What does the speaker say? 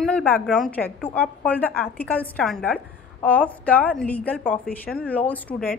Background check to uphold the ethical standard of the legal profession. Law student.